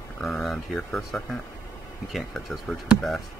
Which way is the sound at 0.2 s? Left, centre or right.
Centre.